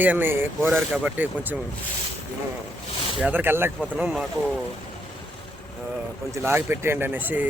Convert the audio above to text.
అని కోరారు కాబట్టి కొంచెం మేము ఎదరికి వెళ్ళలేకపోతున్నాం, మాకు కొంచెం లాగి పెట్టేయండి అనేసి.